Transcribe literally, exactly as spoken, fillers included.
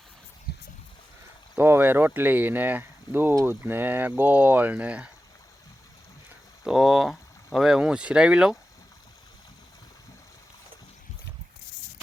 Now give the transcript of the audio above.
તો હવે રોટલી ને દૂધ ને ગોળ ને તો હવે હું સિરાવી લઉં.